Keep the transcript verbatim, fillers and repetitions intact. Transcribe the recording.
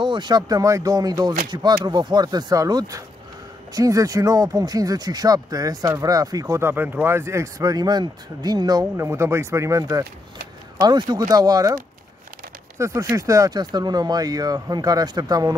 douăzeci și șapte mai două mii douăzeci și patru, vă foarte salut! cincizeci și nouă punct cincizeci și șapte s-ar vrea a fi cota pentru azi. Experiment din nou, ne mutăm pe experimente a nu știu câta oară. Se sfârșește această lună mai în care așteptam o